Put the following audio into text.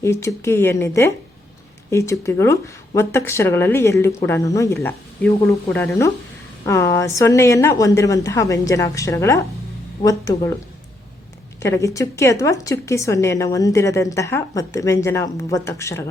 ಈ ಚುಕ್ಕಿ ಏನಿದೆ, ಈ ಚುಕ್ಕಿಗಳು ಒತ್ತಕ್ಷರಗಳಲ್ಲಿ ಎಲ್ಲಿ ಕೂಡ ಇಲ್ಲ. ಇವುಗಳು ಕೂಡ ಸೊನ್ನೆಯನ್ನು ಹೊಂದಿರುವಂತಹ ವ್ಯಂಜನಾಕ್ಷರಗಳ ಒತ್ತುಗಳು. ಕೆಳಗೆ ಚುಕ್ಕಿ ಅಥವಾ ಚುಕ್ಕಿ ಸೊನ್ನೆಯನ್ನು ಹೊಂದಿರದಂತಹ ಮತ್ತು ವ್ಯಂಜನ ಒತ್ತಕ್ಷರಗಳು.